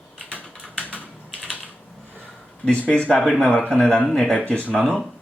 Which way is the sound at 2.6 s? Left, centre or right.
Left.